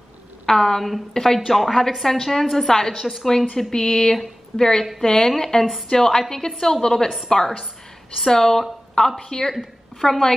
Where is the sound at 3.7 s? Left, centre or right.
Left.